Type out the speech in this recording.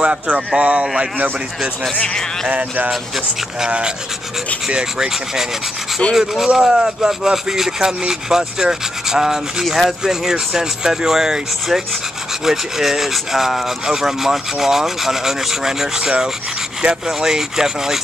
After a ball like nobody's business and just be a great companion. So we would love, love, love for you to come meet Buster. He has been here since February 6th, which is over a month long on owner surrender. So definitely, definitely.